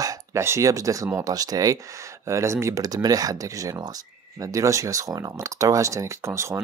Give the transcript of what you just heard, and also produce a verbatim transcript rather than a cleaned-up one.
العشية باش درت المونتاج تاعي. آه لازم يبرد مليح هذاك الجينواز، ما ديروهاش هي سخونة، ما تقطعوهاش تاني كي تكون سخونة.